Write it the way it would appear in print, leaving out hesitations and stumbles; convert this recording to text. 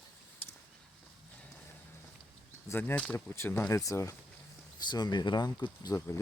Заняття починається в 7 ранку взагалі.